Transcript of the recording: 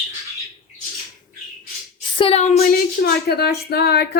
Selamünaleyküm arkadaşlar.